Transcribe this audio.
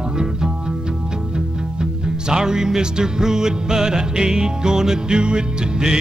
Sorry, Mr. Pruitt, but I ain't gonna do it today.